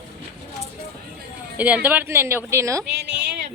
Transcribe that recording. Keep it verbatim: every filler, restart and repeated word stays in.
ఇది ఎంత పడుతుందండి ఒకటిను?